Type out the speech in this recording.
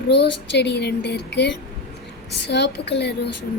Rose செடி ரெண்டு இருக்கு. சிவப்பு கலர் ரோஸ் ஒன்று.